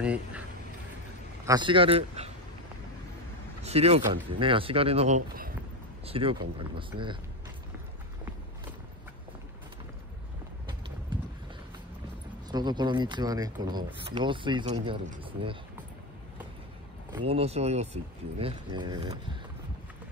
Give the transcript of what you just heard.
に足軽資料館っていうね、足軽の資料館がありますね。ちょうどこの道はね、この用水沿いにあるんですね。大野城用水っていうね、